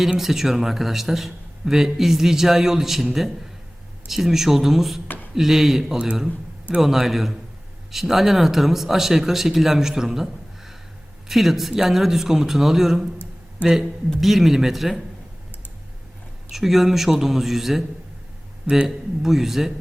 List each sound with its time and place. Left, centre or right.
0.2 s a man's voice: centre
5.0 s a sound: left
5.3 s speech: centre
6.2 s a sound: centre
6.8 s speech: centre
11.3 s a man's voice: centre
14.2 s speech: centre
16.5 s a man's voice: centre